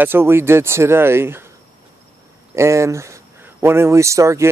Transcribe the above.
That's what we did today. And when we start getting